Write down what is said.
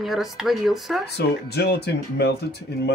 Растворился. So gelatin melted in my